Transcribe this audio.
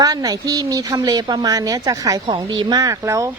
บ้านไหนที่มีทำเลประมาณนี้จะขายของดีมากแล้ว